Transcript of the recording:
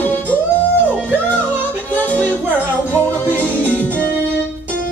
Ooh, girl, I'm exactly where I wanna be.